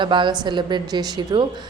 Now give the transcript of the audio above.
బాగా సెలబ్రేట్ చేసిర్రు.